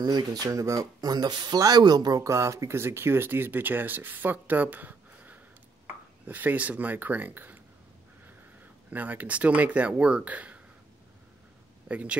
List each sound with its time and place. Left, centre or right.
0.0 s speech: right
2.2 s speech: right
8.9 s speech: right
11.9 s speech: centre